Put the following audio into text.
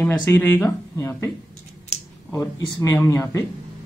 ऐसे ही रहेगा यहाँ पे, और इसमें हम यहाँ पे।